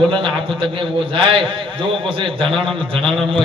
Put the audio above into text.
બોલે ને આપ તકે વો જાય. જો પછી ધણાણ ધણાણમાં.